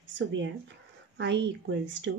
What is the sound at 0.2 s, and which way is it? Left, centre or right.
Speech, right.